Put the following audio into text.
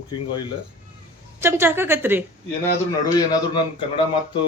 Cooking oil. ಚಮಚ ಹಾಕಾಕತ್ರಿ. ಏನಾದ್ರೂ ನಡುವೆ ಏನಾದ್ರೂ ನನ್ನ ಕನ್ನಡ ಮಾತು.